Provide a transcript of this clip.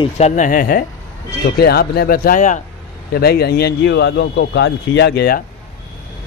चल रहे हैं, क्योंकि आपने बताया कि भाई NGO वालों को कॉल किया गया।